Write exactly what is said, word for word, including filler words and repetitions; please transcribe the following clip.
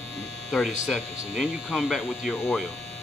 thirty seconds. And then you come back with your oil.